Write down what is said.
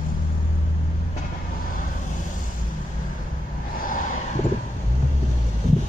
(no speech)